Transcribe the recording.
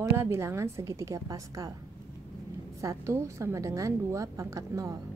Pola bilangan segitiga Pascal. 1 sama dengan 2 pangkat 0.